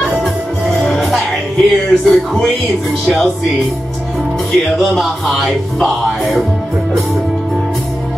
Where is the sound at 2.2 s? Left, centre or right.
Centre.